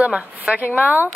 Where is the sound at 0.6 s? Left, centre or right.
Left.